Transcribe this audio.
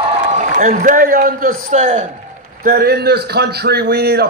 And they understand that in this country we need a